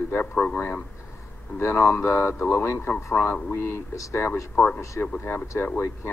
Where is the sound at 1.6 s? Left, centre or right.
Left.